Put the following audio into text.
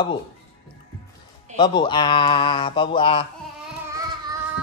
Babu. Babu ah, babu ah.